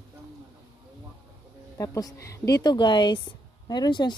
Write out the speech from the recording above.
Tapos dito guys, mayroon siyang